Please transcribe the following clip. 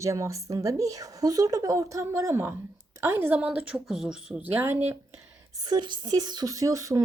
Aslında bir huzurlu bir ortam var ama aynı zamanda çok huzursuz. Yani sırf siz susuyorsunuz.